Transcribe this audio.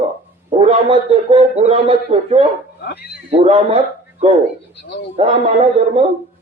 बुरा मत देखो, बुरा मत सोचो, बुरा मत कहो. हा मानव धर्म.